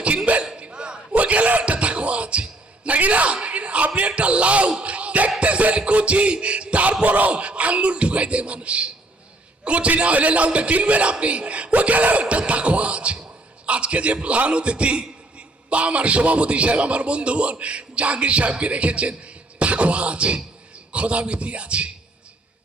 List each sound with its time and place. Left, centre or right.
0.5 s hiccup: right
1.1 s a sound: right
3.4 s bellow: right
3.8 s a man's voice: right
4.8 s music: right
5.4 s a man's voice: right